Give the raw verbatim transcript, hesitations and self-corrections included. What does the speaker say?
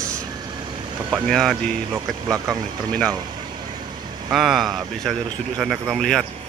Tepatnya di loket belakang nih, terminal. Ah, bisa dari sudut sana kita melihat.